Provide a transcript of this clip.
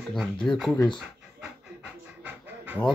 К нам две курицы.